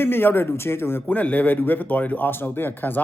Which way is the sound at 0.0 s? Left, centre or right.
Left.